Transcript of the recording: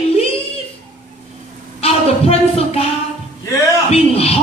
Leave out of the presence of God being